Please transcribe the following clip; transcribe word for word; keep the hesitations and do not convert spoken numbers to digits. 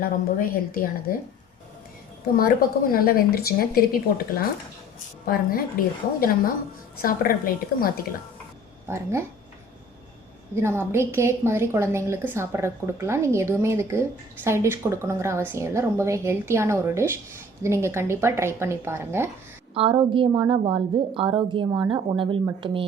ரொம்பவே ஹெல்த்தியானது. இப்போ மறுபக்கமும் நல்லா வெந்துருச்சுங்க. திருப்பி போட்டுக்கலாம். பாருங்கள், இப்படி இருக்கும். இதை நம்ம சாப்பிட்ற பிளேட்டுக்கு மாற்றிக்கலாம். பாருங்கள், இது நம்ம அப்படியே கேக் மாதிரி குழந்தைங்களுக்கு சாப்பிட்றதுக்கு கொடுக்கலாம். நீங்கள் எதுவுமே இதுக்கு சைட் டிஷ் கொடுக்கணுங்கிற அவசியம் இல்லை. ரொம்பவே ஹெல்த்தியான ஒரு டிஷ் இது. நீங்கள் கண்டிப்பாக ட்ரை பண்ணி பாருங்கள். ஆரோக்கியமான வாழ்வு ஆரோக்கியமான உணவில் மட்டுமே.